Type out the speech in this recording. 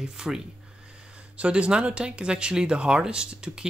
Free. So this nanotank is actually the hardest to keep.